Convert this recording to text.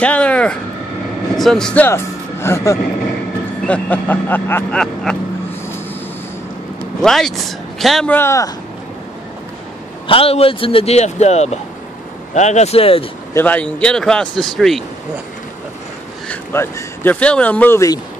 Encounter some stuff. Lights, camera, Hollywood's in the DFDub. Like I said, if I can get across the street. But they're filming a movie.